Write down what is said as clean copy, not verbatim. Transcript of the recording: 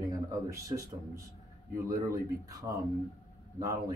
On other systems, you literally become not only